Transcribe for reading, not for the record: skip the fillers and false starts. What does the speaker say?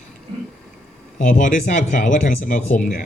พอได้ทราบข่าวว่าทางสมาคมเนี่ย